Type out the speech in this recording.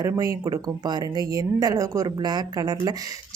அருமையும் கொடுக்கும். பாருங்கள், எந்த அளவுக்கு ஒரு பிளாக் கலரில்.